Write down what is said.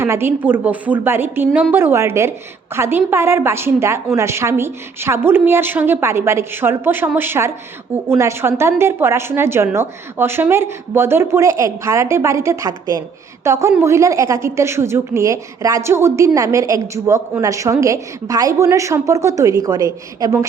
থানাধীন পূর্ব ফুলবাড়ি ৩ নম্বর ওয়ার্ডের খাদিমপাড়ার বাসিন্দা ওনার স্বামী সাবুল মিয়ার সঙ্গে পারিবারিক স্বল্প সমস্যার ও ওনার সন্তানদের পড়াশোনার জন্য অসমের বদরপুরে এক ভাড়াটে বাড়িতে থাকতেন। তখন মহিলার একাকিত্বের সুযোগ নিয়ে রাজু উদ্দিন নামের এক যুবক ওনার সঙ্গে ভাই বোনের সম্পর্ক তৈরি করে এবং।